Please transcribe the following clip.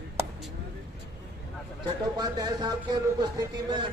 चट्टोपाध्याय साहब की अनुपस्थिति में।